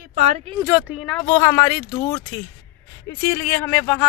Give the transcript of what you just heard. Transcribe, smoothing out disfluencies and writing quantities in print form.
Parking जो थी ना वो हमारी दूर थी, इसीलिए हमें वहाँ।